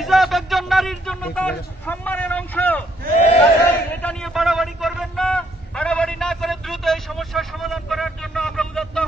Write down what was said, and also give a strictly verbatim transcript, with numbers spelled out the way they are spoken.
হিজাব একজন নারীর জন্য তার সম্মানের অংশ। এটা নিয়ে বাড়াবাড়ি করবেন না। বাড়াবাড়ি না করে দ্রুত এই সমস্যার সমাধান করার জন্য আমরা উদাত্ত।